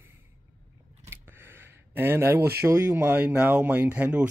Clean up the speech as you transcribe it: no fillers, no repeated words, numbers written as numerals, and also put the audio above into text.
And I will show you my Nintendo